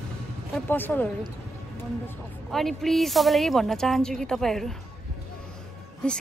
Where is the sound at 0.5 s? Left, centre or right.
Centre.